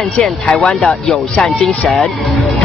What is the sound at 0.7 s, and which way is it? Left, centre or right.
Speech, centre.